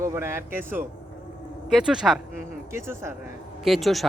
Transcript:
গোবর আর কেঁচো। কেঁচো সার। হুম হুম, কেঁচো সার, হ্যাঁ। কেঁচো সার।